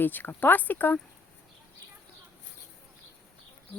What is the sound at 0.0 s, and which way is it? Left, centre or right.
Speech, left.